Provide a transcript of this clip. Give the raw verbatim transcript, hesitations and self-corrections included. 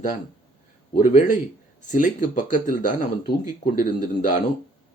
தான். ஒருவேளை சிலைக்கு பக்கத்தில் தான் அவன் தூங்கிக் கொண்டிருந்திருந்தானோ?